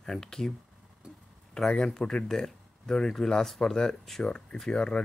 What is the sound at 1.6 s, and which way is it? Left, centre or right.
Speech, centre.